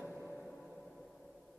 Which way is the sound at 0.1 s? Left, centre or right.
Centre.